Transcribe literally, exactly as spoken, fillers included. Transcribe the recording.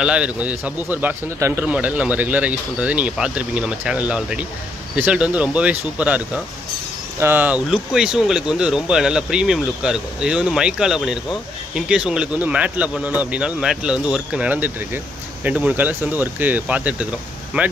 நல்லாவே இருக்கும். இது சப்வூஃபர் பாக்ஸ் வந்து தண்டர் மாடல் நம்ம ரெகுலராக யூஸ் பண்ணுறது நீங்கள் பார்த்துருப்பீங்க நம்ம சேனலில் ஆல்ரெடி. ரிசல்ட் வந்து ரொம்பவே சூப்பராக இருக்கும். லுக் வைஸும் உங்களுக்கு வந்து ரொம்ப நல்ல ப்ரீமியம் லுக்காக இருக்கும். இது வந்து மைக்காவில் பண்ணியிருக்கோம். இன்கேஸ் உங்களுக்கு வந்து மேட்டில் பண்ணணும் அப்படின்னாலும் மேட்டில் வந்து ஒர்க்கு நடந்துகிட்ருக்கு. ரெண்டு மூணு கலர்ஸ் வந்து ஒர்க்கு பார்த்துட்ருக்குறோம். மேட்.